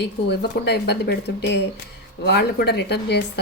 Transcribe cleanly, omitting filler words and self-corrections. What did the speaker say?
మీకు ఇవ్వకుండా ఇబ్బంది పెడుతుంటే వాళ్ళు కూడా రిటర్న్ చేస్తారు.